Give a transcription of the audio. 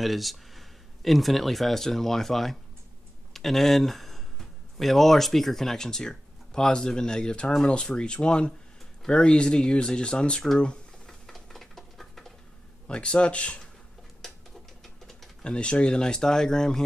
Is infinitely faster than Wi-Fi. And then we have all our speaker connections here, positive and negative terminals for each one. Very easy to use. They just unscrew like such. And they show you the nice diagram here.